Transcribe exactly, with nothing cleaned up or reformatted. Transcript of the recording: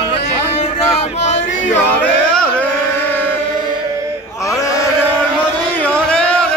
Real Madrid, are, are, are, Real Madrid, are, are.